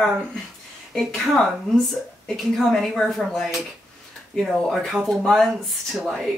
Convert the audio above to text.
It can come anywhere from like, you know, a couple months to like